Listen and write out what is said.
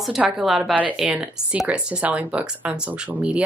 Also talk a lot about it in Secrets to Selling Books on Social Media.